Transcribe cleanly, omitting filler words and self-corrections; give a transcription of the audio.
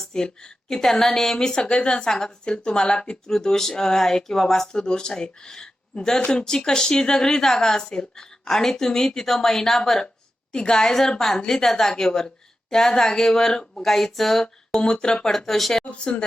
असतील की त्यांना नेहमी सगळेजण सांगत असतील तुम्हाला पितृदोष आहे किंवा वास्तुदोष आहे. जर तुमची कशी जगरी जागा असेल आणि तुम्ही तिथं महिनाभर ती गाय जर बांधली त्या जागेवर गाईचं गोमूत्र पडतं, खूप सुंदर.